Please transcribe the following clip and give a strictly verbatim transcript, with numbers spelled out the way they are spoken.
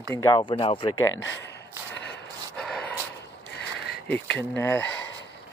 Thing over and over again, you can uh,